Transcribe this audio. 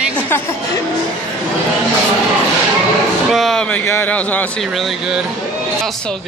Oh my god, that was honestly really good. That was so good.